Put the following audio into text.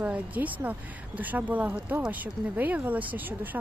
дійсно душа була готова, щоб не виявилося, що душа.